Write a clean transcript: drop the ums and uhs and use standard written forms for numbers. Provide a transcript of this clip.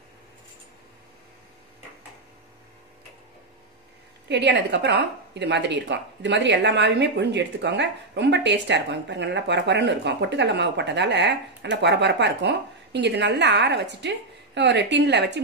ரெடியானதுக்கப்புறம் இது மாதிரி இருக்கும். இது மாதிரி எல்லா மாவுமே புழிஞ்சு எடுத்துக்கோங்க. ரொம்ப டேஸ்ட்டாக இருக்கும். பாருங்க, நல்லா பொற பொறன்னு இருக்கும். பொட்டுக்கடலை மாவு போட்டதால் நல்லா பொற பொறப்பாக இருக்கும். நீங்கள் இது நல்லா ஆற வச்சுட்டு ஒரு டின்னில் வச்சு.